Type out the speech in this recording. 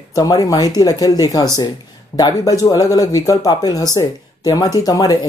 તમારી માહિતી લખેલ દેખાશે. ડાબી બાજુ અલગ અલગ વિકલ્પ આપેલ હશે, તેમાંથી તમારે.